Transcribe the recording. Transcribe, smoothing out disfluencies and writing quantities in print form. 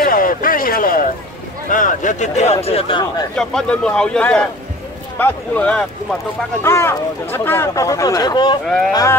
Coj pab ntawd mus haus yog tias pab kuv lawm, kuv mam tau pab koj ntxiv. Tsis pab koj tuaj tsev kuv.